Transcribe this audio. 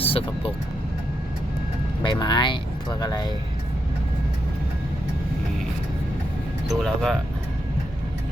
สกปรก ใบไม้พวกอะไร ดูแล้วก็